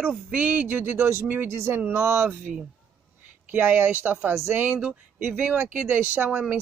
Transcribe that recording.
Vídeo de 2019 que a EA está fazendo e venho aqui deixar uma